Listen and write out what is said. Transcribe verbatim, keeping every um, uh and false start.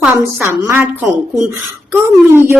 ความสามารถของคุณก็มีเย